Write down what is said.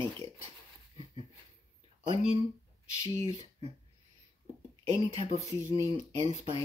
Make it. Onion, cheese, any type of seasoning and spice.